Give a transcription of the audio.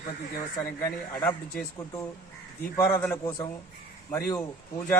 తిరుపతి దేవస్థానానికి కానీ అడాప్ట్ చేసుకుంటూ దీపారాధన కోసం మరియు పూజా.